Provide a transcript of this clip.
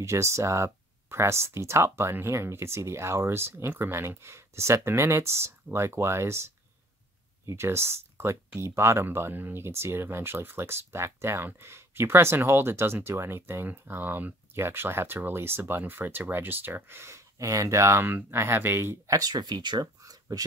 You just press the top button here and you can see the hours incrementing. To set the minutes, likewise, you just click the bottom button and you can see it eventually flicks back down. If you press and hold, it doesn't do anything. You actually have to release the button for it to register. And I have a extra feature, which